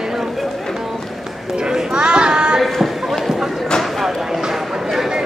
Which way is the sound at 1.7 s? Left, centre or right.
Right.